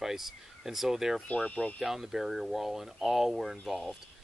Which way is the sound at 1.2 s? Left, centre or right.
Left.